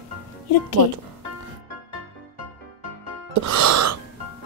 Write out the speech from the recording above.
이렇게. 맞아.